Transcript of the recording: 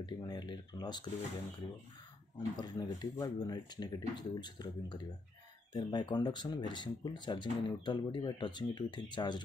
ମାନେ electron loss କରିବ, gain କରିବ। ଓମ୍ ପର ନେଗେଟିଭ୍ ବା ବେନାଇଟ୍ ନେଗେଟିଭ୍ ଯଦି ଉଲ୍ ସହିତ ରବିଂ କରିବା। Then by conduction, very simple, charging a neutral body by touching it with charged.